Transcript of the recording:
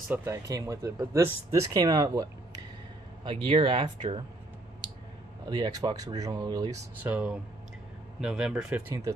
Stuff that came with it. But this came out, what, a year after the Xbox original release. So November 15th of